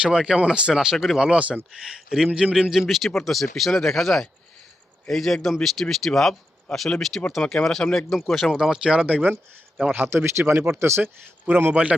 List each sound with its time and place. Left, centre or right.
0.0 s speech: centre
1.2 s speech: centre
8.4 s speech: centre
10.1 s speech: right
10.8 s speech: right
11.0 s speech: right
11.7 s speech: right